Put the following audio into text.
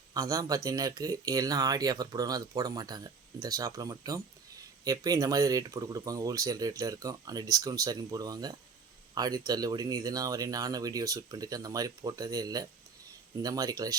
அதான் பார்த்தீங்கன்னா எல்லாம் ஆடி ஆஃபர் போடுவாங்க, அது போட மாட்டாங்க. இந்த ஷாப்பில் மட்டும் எப்பயும் இந்த மாதிரி ரேட்டு போட்டு கொடுப்பாங்க. ஹோல்சேல் ரேட்டில் இருக்கும். அந்த டிஸ்கவுண்ட் சாரின்னு போடுவாங்க. ஆடி தள்ளுபடின்னு இதுனா வரையும் நானும் வீடியோ ஷூட் பண்ணிருக்கேன், அந்த மாதிரி போட்டதே இல்லை. இந்த மாதிரி கலெக்ஷன்.